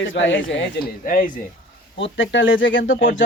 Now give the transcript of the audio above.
ভাই, এই যে, এই যে লেজ, এই যে প্রত্যেকটা লেজে কিন্তু।